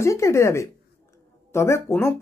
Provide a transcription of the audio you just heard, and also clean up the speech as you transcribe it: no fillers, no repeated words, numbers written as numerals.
কেটে যাবে। তবে কোনো